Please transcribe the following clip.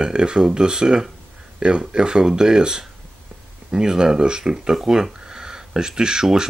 FFDS, FFDS. Не знаю даже, что это такое. Значит, 1008.